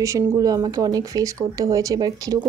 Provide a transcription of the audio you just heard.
সিচুয়েশনগুলো আমাকে অনেক ফেস করতে হয়েছে। এবার কীরকম।